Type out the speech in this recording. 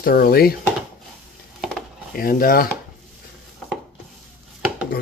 Thoroughly. And go